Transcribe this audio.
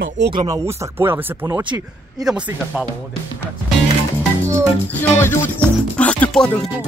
Ogromna usta, pojave se po noći. Idemo slikat malo ovdje. Znači, joj, ljudi, uf, brate, pada dole.